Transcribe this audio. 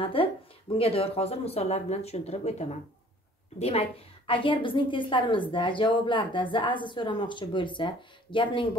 Bunga doir hozir misollar bilan tushuntirib o'taman. Demak, agar bizning testlarimizda javoblarda the, a, the so'ramoqchi bo'lsa, gapning.